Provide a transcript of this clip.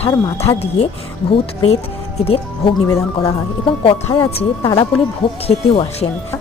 মাথা দিয়ে ভূত প্রেত এদের ভোগ নিবেদন করা হয় এবং কথায় আছে তারা বলে ভোগ খেতেও আসেন।